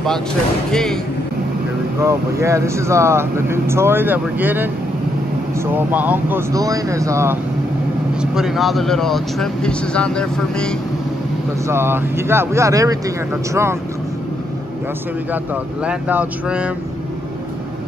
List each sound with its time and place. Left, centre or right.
0.7 s speech: centre
2.0 s speech: centre
5.7 s speech: centre
8.2 s speech: centre
11.6 s speech: centre
15.8 s speech: centre